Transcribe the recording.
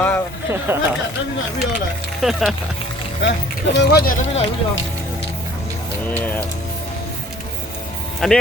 นี่ครับ อันนี้